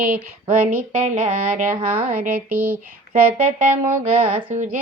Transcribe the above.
వనితలార హారతి సతతముగా.